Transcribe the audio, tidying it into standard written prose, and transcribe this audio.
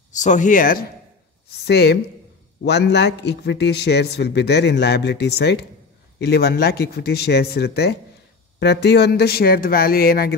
So here same 1 lakh equity shares will be there in liability side. ಇಲ್ಲಿ 1 lac equity shares ಇರುತ್ತೆ. ಪ್ರತಿಯೊಂದು ಶೇರ್ದ value ಏನಾಗಿರುತ್ತೆ?